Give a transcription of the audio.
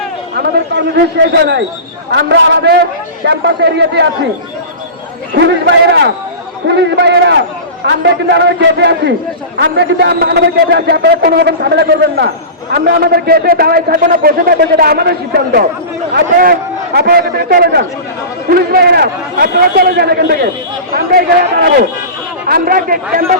আমাদের কর্মসূচি শেষ হয় নাই, আমরা আমাদের ক্যাম্পাস এরিয়াতে আছি। পুলিশ ভাইয়েরা, পুলিশ ভাইয়েরা, আমরা কিন্তু আমাদের গেটে আছি, আমরা কিন্তু আমাদের গেটে আছি। আপনারা কোনো রকম ঝামেলা করবেন না। আমরা আমাদের গেটে দাঁড়াই থাকবো না, বসে থাকবো, সেটা আমাদের সিদ্ধান্ত। আপনারা আপনারা এখান থেকে চলে যান। পুলিশ ভাইয়েরা, আপনারা চলে যান এখান থেকে। আমরা এখানে দাঁড়াবো। আমরা ক্যাম্পাস।